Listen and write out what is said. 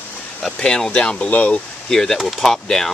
A panel down below here that will pop down.